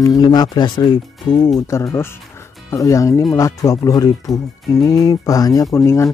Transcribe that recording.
15.000. Terus kalau yang ini malah 20.000. Ini bahannya kuningan.